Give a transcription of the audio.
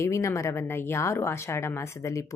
ಬೇವಿನ ಮರವನ್ನು ಯಾರು ಆಷಾಢ ಮಾಸದಲ್ಲಿ.